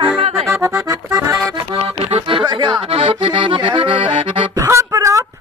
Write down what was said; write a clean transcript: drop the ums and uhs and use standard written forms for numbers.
Pump it up!